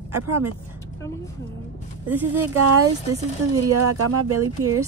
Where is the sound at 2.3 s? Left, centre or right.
Right.